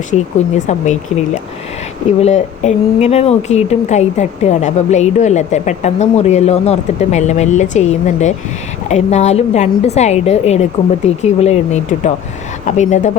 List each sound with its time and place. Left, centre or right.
0.1 s speech: left
2.2 s speech: left